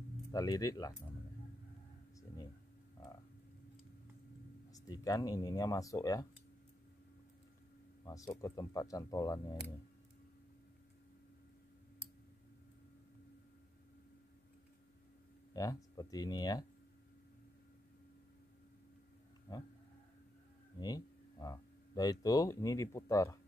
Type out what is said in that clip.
Kita lilit lah namanya. Sini. Nah, pastikan ininya masuk ya, masuk ke tempat cantolannya ini. Ya, seperti ini ya. Nah, ini. Nah, udah itu ini diputar.